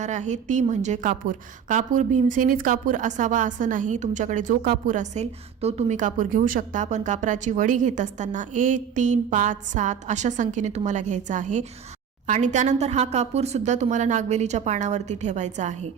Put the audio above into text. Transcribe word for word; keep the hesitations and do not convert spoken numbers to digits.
आहे ती म्हणजे कापूर. कापूर भीमसेनीच कापूर असावा असं नाही, तुमच्याकडे जो कापूर असेल तो तुम्ही कापूर घेऊ शकता. पण कापराची वडी घेत असताना एक, तीन, पाच, सात अशा संख्येने तुम्हाला घ्यायचा आहे आणि त्यानंतर हा कापूरसुद्धा तुम्हाला नागवेलीच्या पानावरती ठेवायचा आहे.